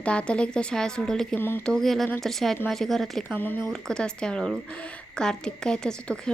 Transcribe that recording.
दादाला एकदा शाळेत सोडवलं की मग तो गेल्यानंतर शाळेत माझ्या घरातली कामं मी उरकत असते हळूहळू. कार्तिक काय त्याचा तो खेळ.